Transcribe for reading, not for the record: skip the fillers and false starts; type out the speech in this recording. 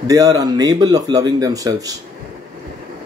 They are unable of loving themselves.